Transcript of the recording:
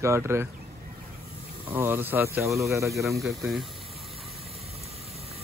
काट रहे हैं और साथ चावल वगैरह गर्म करते हैं।